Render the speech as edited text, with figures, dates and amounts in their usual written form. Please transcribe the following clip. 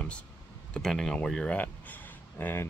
depending on where you're at. And